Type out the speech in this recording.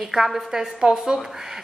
Unikamy w ten sposób.